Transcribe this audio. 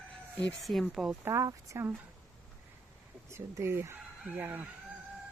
І всім полтавцям. Сюди я.